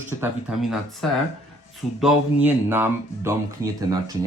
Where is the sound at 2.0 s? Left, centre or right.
Centre.